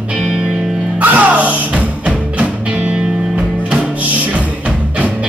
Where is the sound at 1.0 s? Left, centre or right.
Right.